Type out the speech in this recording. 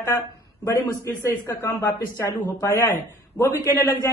था, बड़ी मुश्किल से इसका काम वापस चालू हो पाया है। वो भी कहने लग जाए।